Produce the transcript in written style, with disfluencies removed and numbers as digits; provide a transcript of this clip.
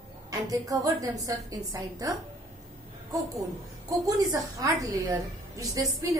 And they cover themselves inside the cocoon. Cocoon is a hard layer which they spin.